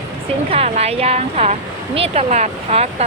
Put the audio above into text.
สินค้าหลายอย่างค่ะ มีตลาดผักต